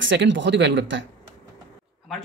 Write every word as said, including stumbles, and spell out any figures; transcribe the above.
Second बहुत ही value रखता है। हमारे।